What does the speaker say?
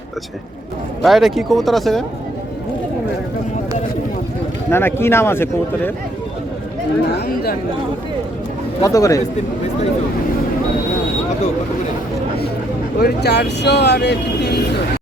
আছে। ভাই, এটা কি কবুতর আছে রে? না না, কি নাম আছে কবুতরের? নাম জানি না। কত করে? ওই 400 আর এটি 300।